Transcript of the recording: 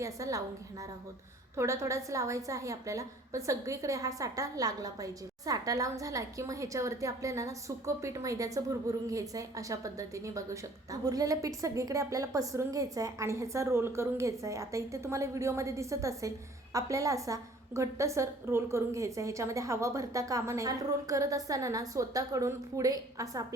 असा लावून घेणार आहोत. थोडा थोडाच लावायचा आहे आपल्याला, पण सगळीकडे हा साठा लागला पाहिजे. साठा लावून झाला की मग ह्याच्यावरती आपल्याला ना सुकं पीठ मैद्याचं भुरभुरून घ्यायचं आहे. अशा पद्धतीने बघू शकता, भुरलेलं पीठ सगळीकडे आपल्याला पसरून घ्यायचं आहे आणि ह्याचा रोल करून घ्यायचा आहे. आता इथे तुम्हाला व्हिडिओमध्ये दिसत असेल, आपल्याला असा घट्टसर रोल करून घ्यायचा आहे. ह्याच्यामध्ये हवा भरता कामा नये. आणि रोल करत असताना ना स्वतःकडून पुढे असा.